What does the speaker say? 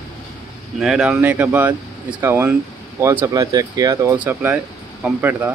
नए डालने के बाद इसका oil supply check किया तो oil supply complete था।